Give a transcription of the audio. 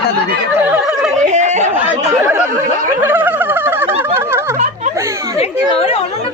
দেখতে।